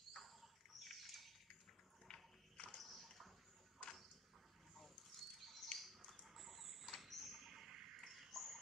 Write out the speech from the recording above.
No.